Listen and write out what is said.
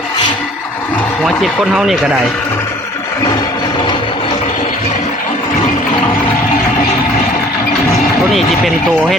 หัวคิดคนเฮานี่ก็ได้ ตัวนี้สิเป็นตัวเฮ็ด